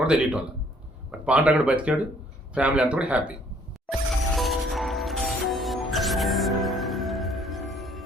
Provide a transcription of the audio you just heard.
కూడా తెలియటం వల్ల. బట్ పాండురంగడు బతికాడు, ఫ్యామిలీ అంతా కూడా హ్యాపీ.